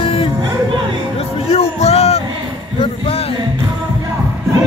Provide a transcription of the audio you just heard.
This for you, bro. Everybody.